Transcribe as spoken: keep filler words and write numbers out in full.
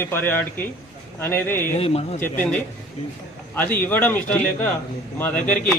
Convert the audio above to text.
Per యార్డ్కి అనేది చెప్పింది. అది ఇవ్వడం ఇష్టం లేక మా దగ్గరికి.